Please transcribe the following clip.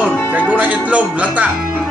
Kay dunay itlog, lata.